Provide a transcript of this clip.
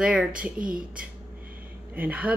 There to eat and hug.